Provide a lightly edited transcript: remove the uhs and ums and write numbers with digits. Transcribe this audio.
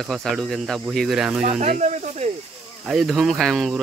ଦେଖ ସାଡୁ କେନ୍ତା ବୋହି କରି ଆନୁଛନ୍ ଯେ। ଆଜି ଧୁମ୍ ଖାଏମୁ ପୁରା।